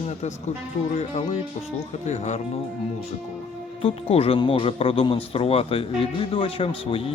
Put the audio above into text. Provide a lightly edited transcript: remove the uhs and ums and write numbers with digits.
Та скульптури, але й послухати гарну музику. Тут кожен може продемонструвати відвідувачам свої